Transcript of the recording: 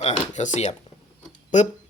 เดี๋ยวเสียบ ปึ๊บ